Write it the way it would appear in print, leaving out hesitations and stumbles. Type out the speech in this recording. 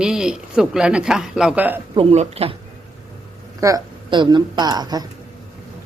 นี่สุกแล้วนะคะ เราก็ปรุงรสค่ะ ก็เติมน้ำปลาค่ะ